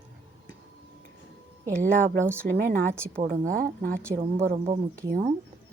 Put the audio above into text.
எல்லா ப்ளவுஸ்லையுமே நாச்சி போடுங்க. நாச்சி ரொம்ப ரொம்ப முக்கியம்.